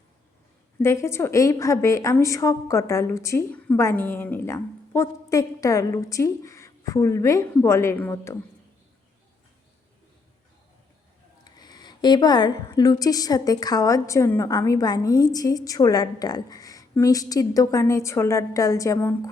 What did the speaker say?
দেখেছো, এইভাবে আমি সব কটা লুচি বানিয়ে নিলাম। প্রত্যেকটা লুচি ফুলবে বলের মতো। এবার লুচির সাথে খাওয়ার জন্য আমি বানিয়েছি ছোলার ডাল। মিষ্টির দোকানে ছোলার ডাল যেমন।